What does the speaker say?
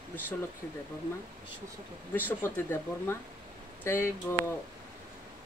Biswalokhi Debbarma, Biswapati Debbarma, tei bo.